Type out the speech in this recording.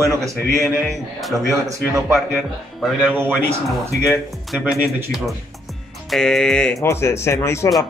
Bueno que se viene, los videos que está subiendo Parker, va a venir algo buenísimo, así que estén pendientes, chicos. José, se nos hizo la